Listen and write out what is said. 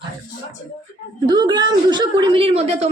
2 গ্রাম 220 মিলির মধ্যে।